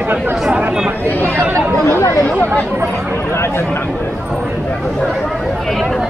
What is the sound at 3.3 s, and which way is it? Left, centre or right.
Speech, left.